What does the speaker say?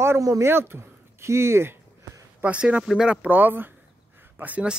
Hora, um momento que passei na primeira prova, passei na